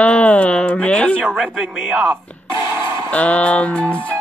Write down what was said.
Okay. Because you're ripping me off.